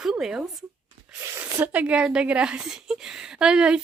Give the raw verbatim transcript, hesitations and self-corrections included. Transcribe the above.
O lenço. A guarda grade. Ela já.